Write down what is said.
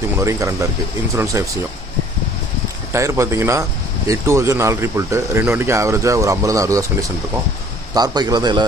3 வரையும் கரண்டாக இருக்குது. Insurance எஃப்சியும். Tyre பார்த்தீங்கன்னா 8 ஓஜோ 4 ட்ரிபிள் ரெண்டு வண்டிக்கும் ஆவரேஜாக ஒரு 50 60 கண்டிஷன் இருக்கும். தார்பாய்க்கில் தான் எல்லா.